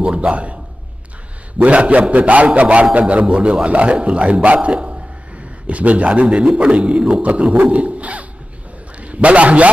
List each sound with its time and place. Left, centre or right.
0.0 s speech: right
1.6 s a man's voice: right
7.7 s dog: right
9.0 s a man's voice: right